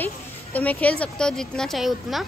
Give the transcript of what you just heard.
तो मैं खेल सकता हूँ जितना चाहिए उतना।